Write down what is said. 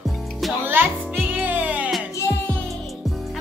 So let's begin! Yay!